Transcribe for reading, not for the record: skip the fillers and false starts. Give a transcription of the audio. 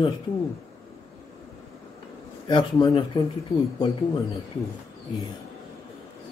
2, x minus 22 equal to -2 ये है।